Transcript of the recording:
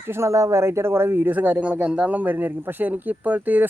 അത്യാവശ്യം നല്ല വെറൈറ്റിയുടെ കുറേ വീഡിയോസ് കാര്യങ്ങളൊക്കെ എന്തായാലും വരുന്നതായിരിക്കും. പക്ഷേ എനിക്ക് ഇപ്പോഴത്തെ ഈ ഒരു